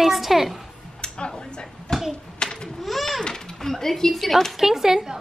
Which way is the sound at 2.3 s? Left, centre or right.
Centre.